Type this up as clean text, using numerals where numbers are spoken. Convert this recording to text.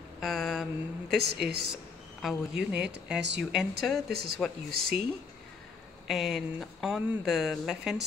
This is our unit. As you enter, this is what you see. And on the left-hand